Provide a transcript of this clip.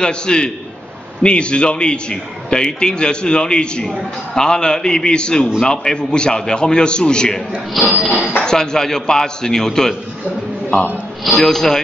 个是逆时钟力矩等于钉子的顺时钟力矩，然后呢力臂是5，然后 F 不晓得，后面就数学，算出来就80牛顿，啊，这就是很。